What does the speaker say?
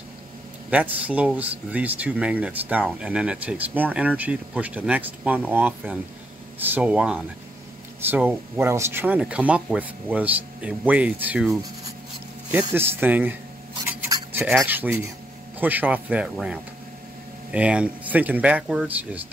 That slows these two magnets down, and then it takes more energy to push the next one off, and so on. So what I was trying to come up with was a way to get this thing to actually push off that ramp. And thinking backwards is